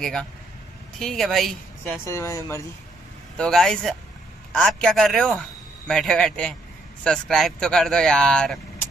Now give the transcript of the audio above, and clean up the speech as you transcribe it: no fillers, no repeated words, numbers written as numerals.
लगेगा। ठीक है भाई, जैसे मर्जी। तो गाइस आप क्या कर रहे हो बैठे बैठे? सब्सक्राइब तो कर दो यार।